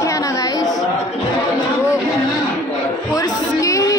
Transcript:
है ना गाइस, वो उर्स के।